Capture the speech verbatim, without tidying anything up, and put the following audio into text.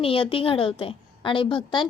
नियती घडवते आणि भक्तांची.